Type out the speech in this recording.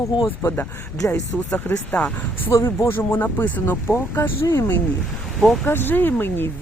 Господа, для Ісуса Христа. В Слові Божому написано: покажи мені, покажи мені.